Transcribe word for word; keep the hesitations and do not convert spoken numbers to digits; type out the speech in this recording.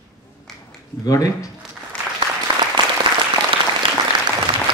Got it?